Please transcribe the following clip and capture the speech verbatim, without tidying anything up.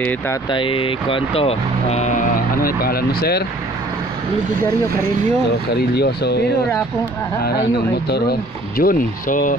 Tatay Kwanto, ah, ano yung pangalan mo, sir? Leodegario Carillo. So, Carillo. So, Pero ra akong ayo ara ng motor, oh. June. So,